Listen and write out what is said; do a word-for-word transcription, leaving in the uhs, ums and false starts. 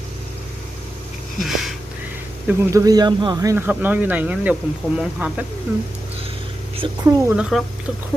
เดี๋ยวผมจะพยายามหาให้นะครับ น้องอยู่ไหนงั้นเดี๋ยวผมขอมองหาแป๊บนึง สักครู่นะครับสักครู่